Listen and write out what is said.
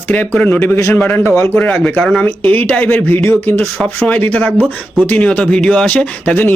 Subscribe করে notification বাটনটা all করে রাখবে, কারণ আমি এই টাইপের ভিডিও কিন্তু সব সময় দিতে থাকবো, প্রতিনিয়ত ভিডিও আসে, তার জন্য।